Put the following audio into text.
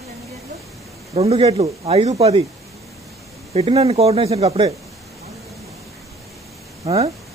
రెండు గేట్లు 5, 10 పెట్టినాను కోఆర్డినేషన్కి అప్పుడే.